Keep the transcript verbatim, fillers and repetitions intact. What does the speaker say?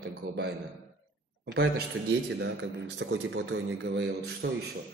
Так глобально? Ну, понятно, что дети, да, как бы с такой теплотой не говорил. Вот что еще?